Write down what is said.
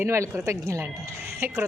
వాళ్ళు కృతజ్ఞులు అంటారు.